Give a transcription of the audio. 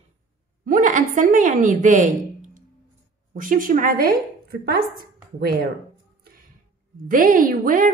منى and سلمى يعني they. وش يمشي مع they في ال past؟ Were. They were.